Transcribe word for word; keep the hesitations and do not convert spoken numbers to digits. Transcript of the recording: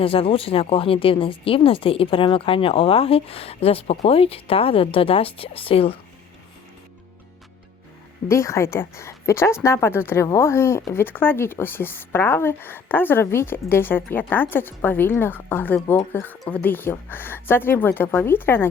Залучення когнітивних здібностей і перемикання уваги заспокоїть та додасть сил. Дихайте. Під час нападу тривоги відкладіть усі справи та зробіть десять-п'ятнадцять повільних глибоких вдихів. Затримуйте повітря на